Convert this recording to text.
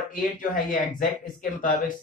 8 जो है ये एग्जैक्ट इसके मुताबिक।